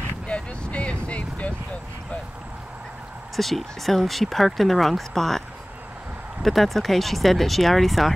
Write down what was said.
Yeah, just stay a safe distance, but... So she parked in the wrong spot. But that's okay. She said that she already saw